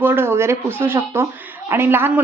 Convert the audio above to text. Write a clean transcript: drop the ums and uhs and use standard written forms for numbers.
Board वगैरे पुसू शकतो आणि लहान.